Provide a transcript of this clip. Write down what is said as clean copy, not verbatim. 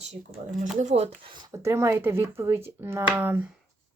Очікували. Можливо, от отримаєте відповідь на.